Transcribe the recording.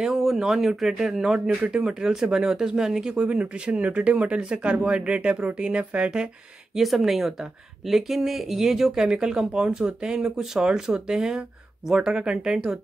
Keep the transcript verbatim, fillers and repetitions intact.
हैं वो non nutritive not nutritive material से बने होते हैं। उसमें यानी कि कोई भी nutrition nutritive material जैसे कार्बोहाइड्रेट है, प्रोटीन है, फैट है, ये सब नहीं होता। लेकिन ये जो केमिकल कंपाउंड्स होते हैं इनमें कुछ सॉल्ट्स होते हैं, वाटर का कंटेंट होता।